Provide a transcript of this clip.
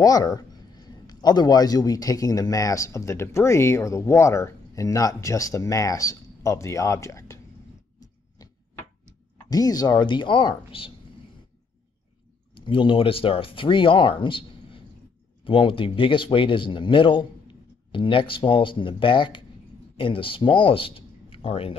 Water. Otherwise, you'll be taking the mass of the debris or the water and not just the mass of the object. These are the arms. You'll notice there are three arms. The one with the biggest weight is in the middle, the next smallest in the back, and the smallest are in the